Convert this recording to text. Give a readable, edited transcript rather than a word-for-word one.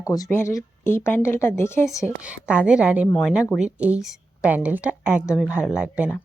কোচবিহারের এই প্যান্ডেলটা দেখেছে তাদের আর এই ময়নাগুড়ির এই প্যান্ডেলটা একদমই ভালো লাগবে না।